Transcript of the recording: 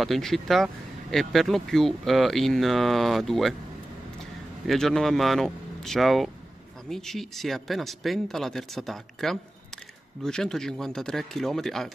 In città e per lo più in due. Vi aggiorno man mano, ciao! Amici, si è appena spenta la terza tacca, 253 km, ah,